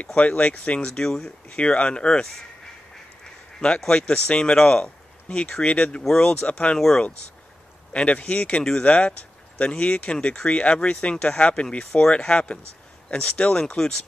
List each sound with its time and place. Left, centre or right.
0.0 s speech: left
3.9 s speech: left
7.9 s speech: left